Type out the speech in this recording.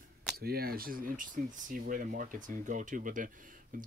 So yeah, it's just interesting to see where the market's going to go to. But the